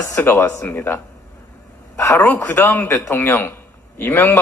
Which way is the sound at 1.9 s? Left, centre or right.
Left.